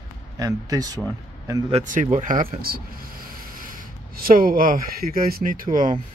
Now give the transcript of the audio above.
and this one, and let's see what happens. So you guys need to